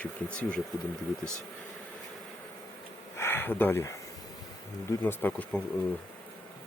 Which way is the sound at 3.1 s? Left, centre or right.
Left.